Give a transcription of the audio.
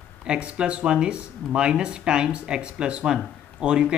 X plus 1 is minus times x plus 1, or you can